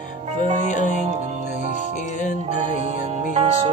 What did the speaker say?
Với anh là ngày khiến hai hàng mi.